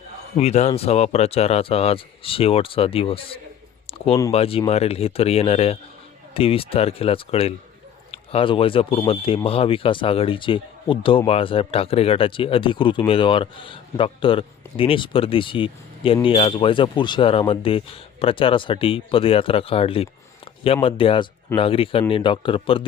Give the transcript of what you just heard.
विधानसभा प्रचाराचा आज शेवटचा दिवस. कोण बाजी मारेल हे तर येणाऱ्या 23 तारखेलाच कळेल. आज वैजापूरमध्ये महाविकास आघाडीचे उद्धव बाळासाहेब ठाकरे गटाचे अधिकृत उमेदवार डॉक्टर दिनेश परदेशी यांनी आज वैजापूर शहरामध्ये प्रचारासाठी पदयात्रा काढली. यामध्ये आज नागरिकांनी डॉक्टर परदेशी.